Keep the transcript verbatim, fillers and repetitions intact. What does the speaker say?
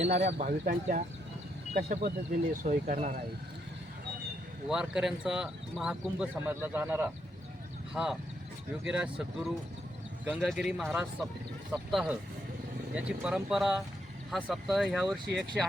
येणाऱ्या भाविकांच्या कशा पद्धतीने सोय करणार आहे? वारकऱ्यांचा महाकुंभ समजला जाणारा हा योगीराज सद्गुरू गंगागिरी महाराज सप सप्ताह याची परंपरा, हा सप्ताह ह्यावर्षी एकशे.